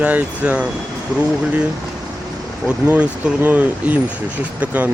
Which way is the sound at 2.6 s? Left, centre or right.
Centre.